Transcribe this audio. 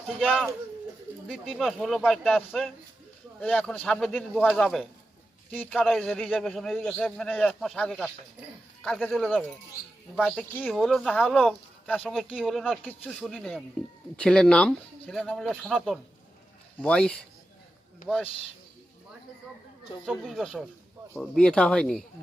ঠিক 2-3 মাস হলো বাড়িতে আসছে, এই এখন সামনের দিন গোয়া যাবে। টিকিট কাটা হয়েছে, রিজার্ভেশন হয়ে গেছে, মানে এক মাস আগে কাটছে, কালকে চলে যাবে। বাড়িতে কি হলো না হলো, তার সঙ্গে কি হলো না কিচ্ছু শুনিনি আমি। ছেলের নাম? ছেলের নাম হলো সনাতন। বয়স? বয়স 24 বছর। ও, বিয়ে থা হয়নি?